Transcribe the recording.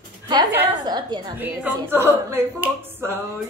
还要跳到12点啊，别恭祝你福寿。